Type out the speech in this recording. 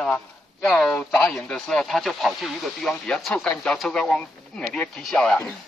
啊，要扎营的时候，他就跑去一个地方底下臭干胶，臭到往你咧起笑呀。